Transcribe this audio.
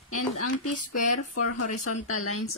And ang T-square for horizontal lines.